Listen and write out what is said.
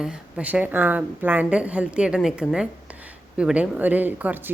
പക്ഷേ ആ plant healthy ആയിട്ട് നിൽക്കുന്നത്. ഇവിടെയും ഒരു കുറച്ച്.